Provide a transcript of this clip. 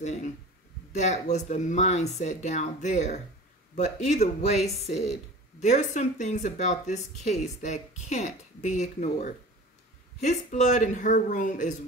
That was the mindset down there. But either way, Sid, there's some things about this case that can't be ignored. His blood in her room is